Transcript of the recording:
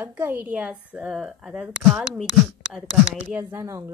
Ideas, அதாவது கால் மிதி, அதுக்கான ஐடியாஸ் தான் நான் உங்களுக்கு.